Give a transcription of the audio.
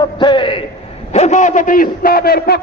মধ্যে হেফাজতে ইসলামের।